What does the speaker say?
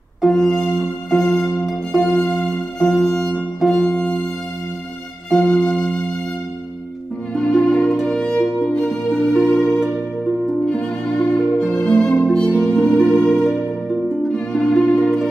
(no speech)